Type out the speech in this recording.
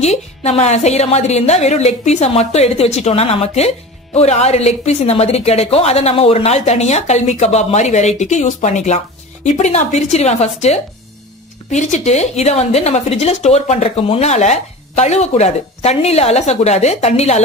நம்ம செய்யற மாதிரி இருந்தா வெறும் லெக் பீஸை மட்டும் எடுத்து வச்சுட்டோம்னா நமக்கு ஒரு 6 லெக் பீஸ் இந்த மாதிரி கிடைக்கும். அதை நம்ம ஒரு நாள் தனியா கல்மி கபாப் மாதிரி வெரைட்டிக்கு யூஸ் பண்ணிக்கலாம். இப்படி நான் பிரிச்சிருவேன். ஃபர்ஸ்ட் பிரிச்சுட்டு இதை வந்து நம்ம ஃப்ரிட்ஜ்ல ஸ்டோர் பண்றதுக்கு முன்னால கழுவக்கூடாது, தண்ணியில அலசக்கூடாது. தண்ணியில